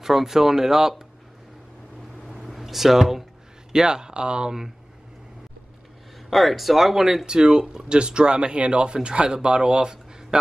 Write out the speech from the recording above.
from filling it up. So yeah, alright, so I wanted to just dry my hand off and dry the bottle off. That